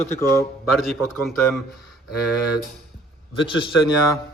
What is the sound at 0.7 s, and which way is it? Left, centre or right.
Speech, centre.